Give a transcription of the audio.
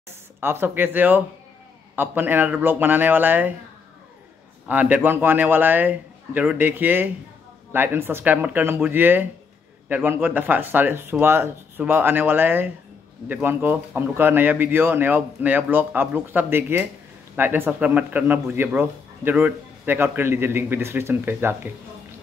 आप सब कैसे हो? अपन अनदर ब्लॉग बनाने वाला है, डेट 1 को आने वाला है, जरूर देखिए। Like and subscribe मत करना भूलिए। डेट 1 को दफा साढ़े सुबह सुबह आने वाला है। डेट 1 को हम लोग का नया वीडियो, नया नया ब्लॉग आप लोग सब देखिए। Like and subscribe मत करना भूलिए ब्रो, जरूर चेकआउट कर लीजिए लिंक भी डिस्क्रिप्शन पे जाके।